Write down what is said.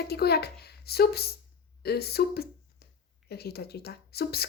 Takiego jak jak się to czyta?